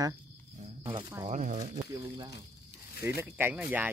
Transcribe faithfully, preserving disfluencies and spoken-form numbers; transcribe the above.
Hả? Lọc cỏ này thôi. Chưa bung ra. Thì nó cái cánh nó dài.